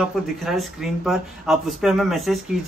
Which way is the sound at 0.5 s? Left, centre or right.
Centre.